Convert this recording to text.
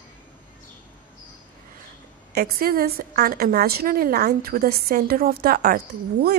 Axis is an imaginary line through the center of the earth. वो।